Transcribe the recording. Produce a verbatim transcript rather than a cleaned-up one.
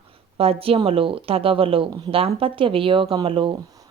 వజ్యములు, తగవులు, దాంపత్య వియోగములు.